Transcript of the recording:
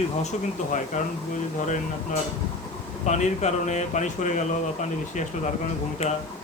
ধ্বংস কিন্তু হয়, কারণ ধরেন আপনার পানির কারণে পানি সরে গেল বা পানি বেশি আসলো, তার কারণে ভূমিটা।